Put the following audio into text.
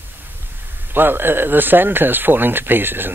Well, the centre is falling to pieces.